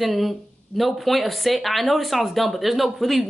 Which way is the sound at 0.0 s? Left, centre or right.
Centre.